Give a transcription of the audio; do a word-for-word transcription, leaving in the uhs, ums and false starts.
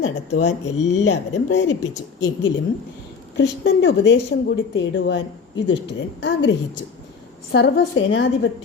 നടത്തുവാൻ എല്ലാവരും പ്രേരിപ്പിച്ചു. എങ്കിലും കൃഷ്ണന്റെ ഉപദേശം കൂടി തേടുവാൻ യുധിഷ്ഠിരൻ ആഗ്രഹിച്ചു. സർവസേനാധിപത്യ.